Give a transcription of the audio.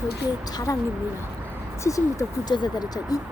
저희의 자랑입니다. 70m 굴절사다리 차.